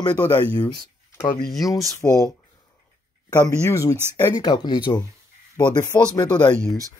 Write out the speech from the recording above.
Method I use can be used with any calculator, but the first method I use